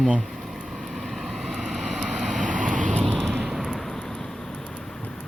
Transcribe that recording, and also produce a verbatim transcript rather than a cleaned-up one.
Mo.